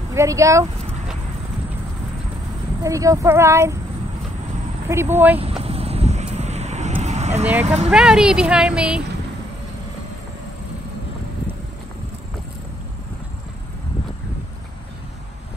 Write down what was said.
You ready to go? Ready to go for a ride? Pretty boy. And there comes Rowdy behind me.